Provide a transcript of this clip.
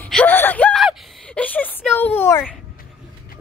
Oh God, this is snow war.